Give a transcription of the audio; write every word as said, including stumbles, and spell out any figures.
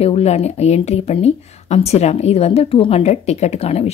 உள்ள என்ட்ரி பண்ணி அமுச்சிடுறாங்க. இது வந்து டூ ஹண்ட்ரட் டிக்கெட்டுக்கான விஷயம்.